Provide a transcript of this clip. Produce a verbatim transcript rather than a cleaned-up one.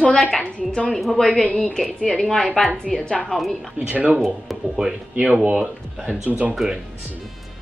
说在感情中，你会不会愿意给自己的另外一半自己的账号密码？以前的我不会，因为我很注重个人隐私。